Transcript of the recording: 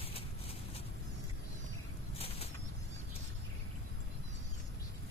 (no speech)